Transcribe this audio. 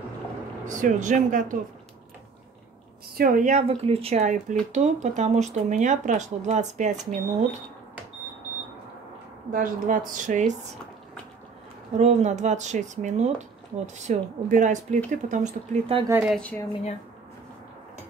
Все, джем готов. Все, я выключаю плиту, потому что у меня прошло 25 минут. Даже 26. Ровно 26 минут. Вот, все, убираю с плиты, потому что плита горячая у меня.